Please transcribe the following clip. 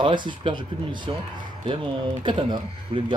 Alors là c'est super, j'ai plus de munitions. Et mon katana, je voulais le garder.